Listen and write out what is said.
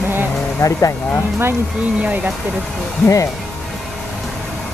ね、なりたいな。毎日いい匂いがしてるし。ねえ。